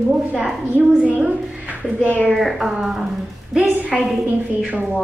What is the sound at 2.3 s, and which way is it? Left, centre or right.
A woman's voice, centre.